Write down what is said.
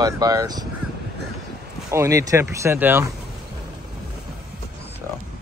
Buyers only need 10% down. So.